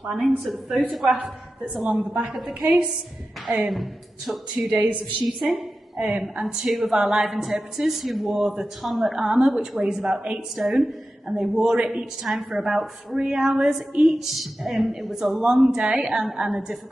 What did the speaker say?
Planning. So the photograph that's along the back of the case took 2 days of shooting, and two of our live interpreters who wore the Tonlet armour, which weighs about 8 stone, and they wore it each time for about 3 hours each. It was a long day and a difficult